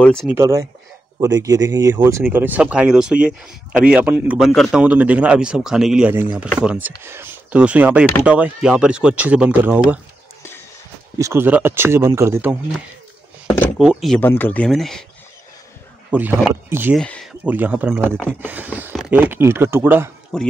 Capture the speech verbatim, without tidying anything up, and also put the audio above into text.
Whole से निकल रहा है। और देखिए देखें ये होल से निकल रहे हैं, सब खाएंगे दोस्तों। ये अभी अपन बंद करता हूँ तो मैं देखना अभी सब खाने के लिए आ जाएंगे यहाँ पर फ़ौरन से। तो दोस्तों यहाँ पर ये टूटा हुआ है, यहाँ पर इसको अच्छे से बंद करना होगा। इसको ज़रा अच्छे से बंद कर देता हूँ मैं। ओ ये बंद कर दिया मैंने। और यहाँ पर ये, और यहाँ पर हम लगा देते हैं एक ईंट का टुकड़ा। और ये।